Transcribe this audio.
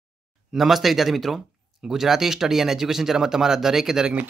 નમસ્તે વિદ્યાર્થી મિત્રો, ગુજરાતી study and education ચેનલમાં તમારા દરેકે દરેક મિત્રો.